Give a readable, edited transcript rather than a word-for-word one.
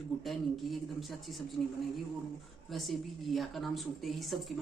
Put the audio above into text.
घुटे नहीं घी, एकदम से अच्छी सब्जी नहीं बनेगी। और वैसे भी घिया का नाम सुनते ही सबके।